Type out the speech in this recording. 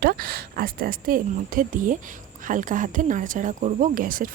আস্তে আস্তে এর মধ্যে দিয়ে হালকা হাতে নাড়াচাড়া করব। গ্যাসের।